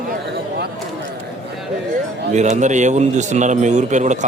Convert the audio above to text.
మీరందరూ ఏ ఊరిని చూస్తున్నారో మీ ఊరి పేరు కూడా.